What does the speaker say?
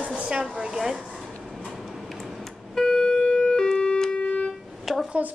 Doesn't sound very good. Door closed.